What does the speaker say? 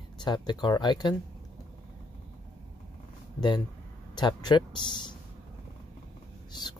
Tap the car icon, then tap trips.